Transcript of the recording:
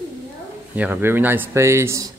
Here a very nice place.